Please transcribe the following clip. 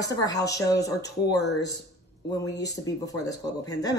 Rest of our house shows or tours, when we used to be before this global pandemic.